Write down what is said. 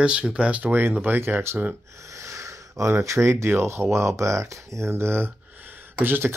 Who passed away in the bike accident on a trade deal a while back. And there's just a